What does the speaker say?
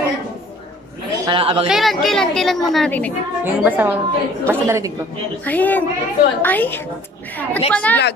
Para abang. Kailan mo narinig? Yung basta narinig ko. Ay, ay! At pala, Next vlog.